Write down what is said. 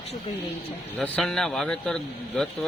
શું કહી રહી છે? લસણના વાવેતર ગત